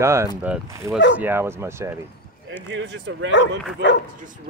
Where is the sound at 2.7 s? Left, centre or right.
Right.